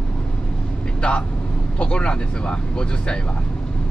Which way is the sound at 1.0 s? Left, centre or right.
Left.